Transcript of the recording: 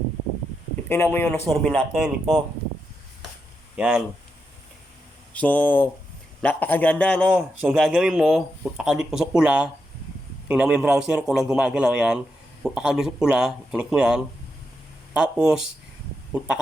Tingnan mo yung na-survey natin, ito. Yan. So, napakaganda, no? So, gagawin mo, punta ka dito sa pula. Tingnan mo yung browser kung na gumagalaw yan. Punta ka dito sa pula, click mo yan. Tapos, punta ka